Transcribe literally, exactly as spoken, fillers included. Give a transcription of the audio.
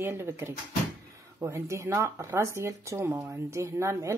ديال البكري، وعندي هنا الراس ديال الثومه، وعندي هنا المعلقة.